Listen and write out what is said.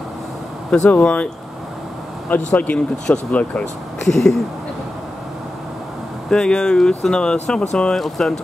But it's alright. I just like getting good shots of locos. There goes another sample summary of stand.